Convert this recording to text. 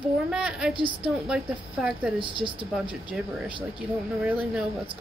Format, I just don't like the fact that it's just a bunch of gibberish. Like, you don't really know what's